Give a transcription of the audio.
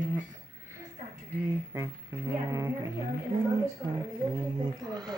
Yes, Doctor. Yeah, they're very young and their mother's gone and they won't take no.